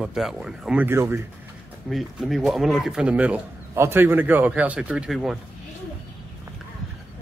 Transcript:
Up that one. I'm gonna get over here. I'm gonna look it from the middle. I'll tell you when to go, okay? I'll say 3, 2, 1.